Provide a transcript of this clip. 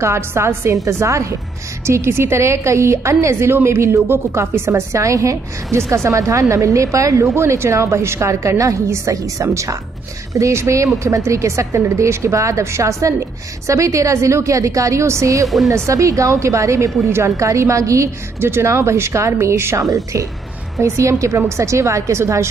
का 8 साल से इंतजार है। ठीक इसी तरह कई अन्य जिलों में भी लोगों को काफी समस्याएं हैं, जिसका समाधान न मिलने पर लोगों ने चुनाव बहिष्कार करना ही सही समझा। प्रदेश में मुख्यमंत्री के सख्त निर्देश के बाद अब शासन ने सभी 13 जिलों के अधिकारियों से उन सभी गांवों के बारे में पूरी जानकारी मांगी जो चुनाव बहिष्कार में शामिल थे। वहीं सीएम के प्रमुख सचिव आर.के. सुधांशु।